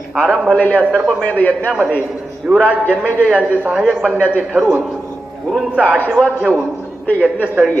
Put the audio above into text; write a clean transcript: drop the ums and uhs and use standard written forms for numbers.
आरंभलेल्या सर्पमेध यज्ञामध्ये युवराज जन्मेजय यांचे सहाय्यक बनण्याचे ठरवून गुरूंचा आशीर्वाद घेऊन ते यज्ञस्थळी.